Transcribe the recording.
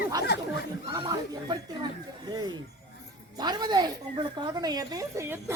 பார்க்கும் போது மனமானது எப்படி தெரியுமா இருக்கிறது? சாருமதி, உங்களுக்காக நான் எதையும் செய்ய.